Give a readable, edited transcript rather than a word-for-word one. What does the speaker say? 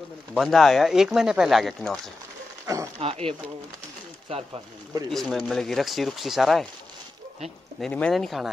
बंदा आया एक महीने पहले आ गया किन्नौर से। हाँ, ये 4-5 महीने। इसमें मतलब कि रक्सी रुक्सी सारा है। नहीं, मैंने नहीं खाना।